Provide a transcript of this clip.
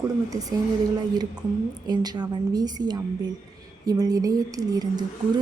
குடும்பத்தைச் சேர்ந்ததுகளாய் இருக்கும் என்று அவன் வீசிய அம்பில் இவள் இதயத்தில் இருந்து குரு.